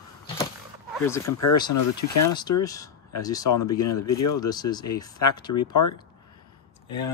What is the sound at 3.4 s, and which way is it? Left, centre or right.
Speech, left.